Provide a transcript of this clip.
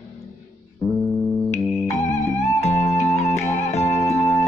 (no speech)